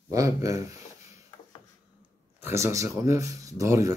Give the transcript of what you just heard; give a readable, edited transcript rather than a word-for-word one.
Ouais, ben, 13h09, dehors il va.